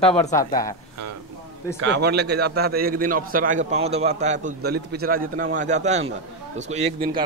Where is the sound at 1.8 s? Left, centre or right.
Right.